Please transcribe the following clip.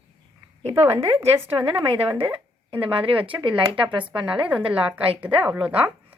இப்போ வந்து ஜஸ்ட் வந்து நம்ம இதை வந்து இந்த மாதிரி வச்சு இப்படி லைட்டாக ப்ரெஸ் பண்ணாலே இது வந்து லாக் ஆகிக்குது, அவ்வளோதான்.